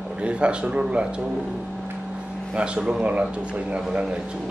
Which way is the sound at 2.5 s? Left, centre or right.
Centre.